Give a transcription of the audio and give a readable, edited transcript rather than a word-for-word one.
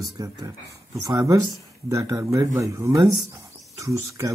कहते हैं। तो fibres that are made by humans through.